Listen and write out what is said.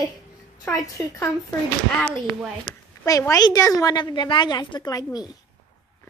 Tried to come through the alleyway. Wait, why does one of the bad guys look like me?